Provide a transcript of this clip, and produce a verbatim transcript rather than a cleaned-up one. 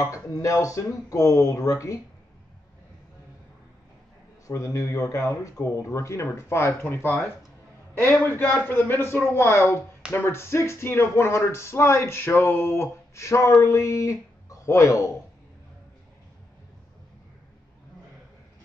Nelson, gold rookie. For the New York Islanders, gold rookie, number five twenty-five. And we've got for the Minnesota Wild, numbered sixteen of one hundred, Slideshow, Charlie Coyle.